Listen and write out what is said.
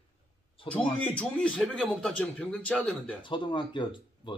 중2 새벽에 먹다 지금 평생 쳐야 되는데. 초등학교 뭐.